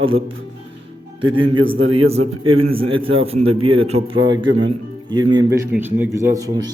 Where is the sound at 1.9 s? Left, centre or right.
Right.